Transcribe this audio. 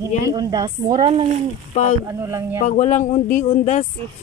Hindi undas. Mura lang yan. Pag ano lang yan. Pag walang undi undas.